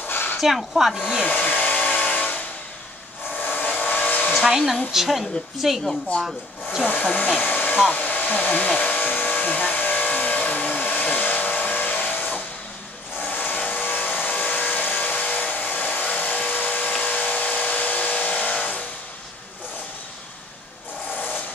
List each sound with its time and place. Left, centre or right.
0.1 s a sound: left
0.4 s speech: centre
1.3 s hair dryer: left
2.0 s a sound: left
3.4 s vehicle: left
4.3 s hair dryer: centre
4.9 s a woman's voice: centre
7.0 s hair dryer: left
7.4 s hair dryer: left
10.8 s hair dryer: left
11.7 s vehicle: left